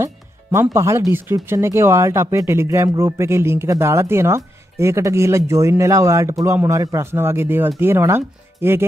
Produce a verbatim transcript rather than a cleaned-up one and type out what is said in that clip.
මම පහළ ඩිස්ක්‍රිප්ෂන් එකේ ඔයාලට අපේ Telegram group එකේ link එක දාලා තියෙනවා. ඒකට ගිහිල්ලා join වෙලා ඔයාලට පුළුවන් මොනවා හරි ප්‍රශ්න වගේ දේවල් තියෙනවා නම් ඒකෙන්.